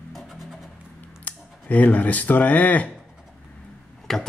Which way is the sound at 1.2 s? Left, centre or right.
Left.